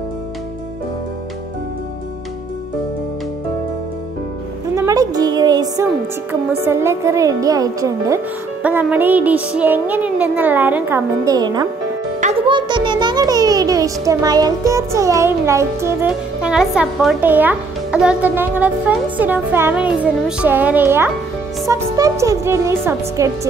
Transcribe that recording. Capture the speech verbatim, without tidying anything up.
അപ്പം നമ്മുടെ ഗീ റൈസും ചിക്കൻ മുസല്ലൊക്കെ റെഡി ആയിട്ടുണ്ട്. അപ്പം നമ്മുടെ ഈ ഡിഷ് എങ്ങനെയുണ്ടെന്ന് എല്ലാവരും കമൻറ്റ് ചെയ്യണം. അതുപോലെ തന്നെ ഞങ്ങളുടെ ഈ വീഡിയോ ഇഷ്ടമായാൽ തീർച്ചയായും ലൈക്ക് ചെയ്ത് ഞങ്ങളെ സപ്പോർട്ട് ചെയ്യുക. അതുപോലെ തന്നെ ഞങ്ങളുടെ ഫ്രണ്ട്സിനും ഫാമിലീസിനും ഷെയർ ചെയ്യുക. സബ്സ്ക്രൈബ് ചെയ്തിട്ടുണ്ടെങ്കിൽ സബ്സ്ക്രൈബ് ചെയ്യുക.